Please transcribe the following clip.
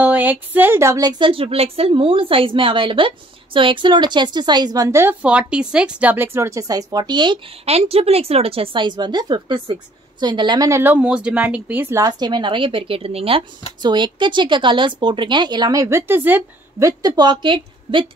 XL, double XL, triple XL மூணு சைஸ்மே available. So எக்ஸலோட chest size வந்து 46, double எக்ஸலோட chest size 48 and triple எக்ஸலோட chest size வந்து 56. So இந்த lemon yellow most demanding piece. Last டைமே நிறைய பேர் கேட்டிருந்தீங்க. ஸோ எக்கச்சக்க கலர்ஸ் போட்டிருக்கேன். எல்லாமே with zip, with pocket, with